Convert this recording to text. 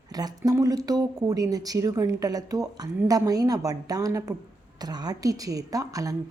రత్నములతో కూడిన చిరుగంటలతో అందమైన వడ్డానపు త్రాటి చేత.